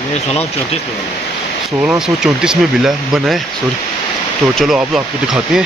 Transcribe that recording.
ये 1634 में बना है। 1634 में बना है, सॉरी। तो चलो आपको दिखाते हैं।